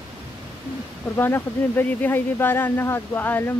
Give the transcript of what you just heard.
Qurbana Xwedê min berî vê heyvê baran nehat got alim.